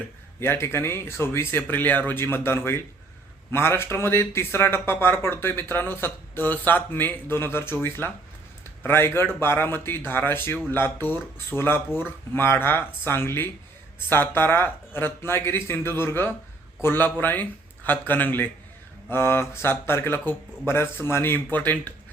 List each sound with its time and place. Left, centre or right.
0.3 s speech: left